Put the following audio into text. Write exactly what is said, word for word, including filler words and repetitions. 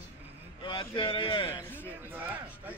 I tell they ass.